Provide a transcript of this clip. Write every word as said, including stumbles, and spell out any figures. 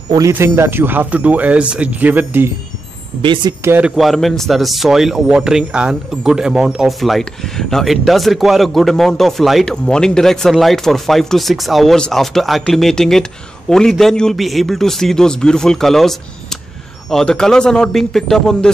Only thing that you have to do is give it the basic care requirements, that is soil, watering and a good amount of light. Now it does require a good amount of light, morning direct sunlight for five to six hours after acclimating it. Only then you'll be able to see those beautiful colors. Uh, the colors are not being picked up on this.